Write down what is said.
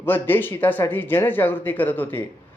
व देशहितासाठी जनजागृती करत होते.